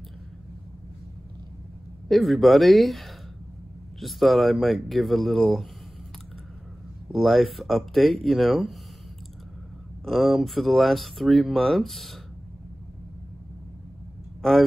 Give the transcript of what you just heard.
Hey everybody, just thought I might give a little life update, you know. For the last 3 months, I've